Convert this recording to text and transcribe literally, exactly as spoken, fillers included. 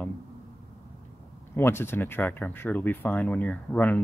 Um, once it's in a tractor, I'm sure it'll be fine when you're running.